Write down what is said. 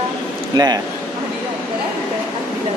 Le.